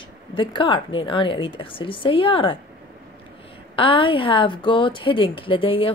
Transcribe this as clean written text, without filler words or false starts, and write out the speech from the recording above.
the car، لأن أنا أريد أغسل السيارة. I have got headache، لدي.